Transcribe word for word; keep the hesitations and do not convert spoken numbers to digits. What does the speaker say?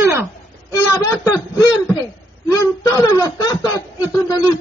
El aborto siempre y en todos los casos es un delito.